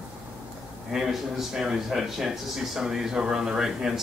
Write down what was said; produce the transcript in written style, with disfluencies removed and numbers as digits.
Hamish and his family's had a chance to see some of these over on the right-hand